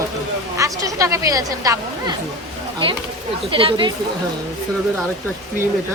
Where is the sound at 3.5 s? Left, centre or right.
Centre.